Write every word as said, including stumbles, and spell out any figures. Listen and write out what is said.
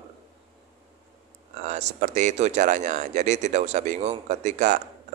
Nah, seperti itu caranya. Jadi tidak usah bingung ketika.